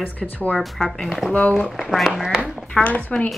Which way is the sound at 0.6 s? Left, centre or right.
Centre.